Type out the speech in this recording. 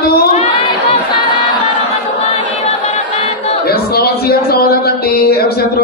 Waalaikumsalam warahmatullahi wabarakatuh. Ya, selamat siang, selamat datang di M Centrum.